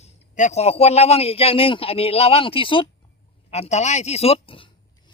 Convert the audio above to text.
แต่ขอควรระวังอีกอย่างหนึ่งอันนี้ระวังที่สุด อันตรายที่สุด